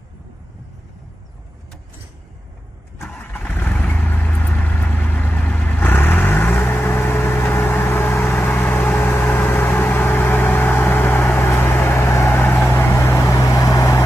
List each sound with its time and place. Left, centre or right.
3.2 s vehicle: left